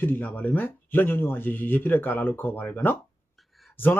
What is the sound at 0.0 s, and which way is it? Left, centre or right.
Speech, left.